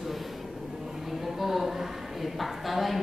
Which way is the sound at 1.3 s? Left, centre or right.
Centre.